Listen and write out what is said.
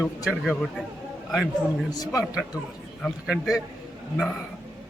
వచ్చాడు కాబట్టి ఆయనతో కలిసి మాట్లాడటం జరిగింది. అంతకంటే నా